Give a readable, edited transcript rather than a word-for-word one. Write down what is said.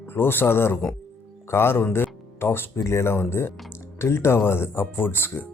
க்ளோஸாக தான் இருக்கும். கார் வந்து டாப் ஸ்பீட்லாம் வந்து டில்ட் ஆகாது அப்வர்ட்ஸ்க்கு.